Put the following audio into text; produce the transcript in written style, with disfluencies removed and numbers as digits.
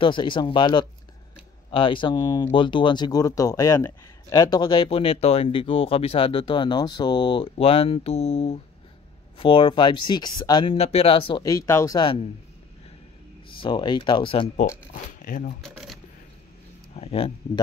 Sa isang balot. Isang boltuhan siguro to. Ayan. Eto kagaya po nito, hindi ko kabisado to, ano. So, 1, 2, 4, 5, 6, anim na piraso, 8,000. So, 8,000 po. Ayan, oh. Ayan.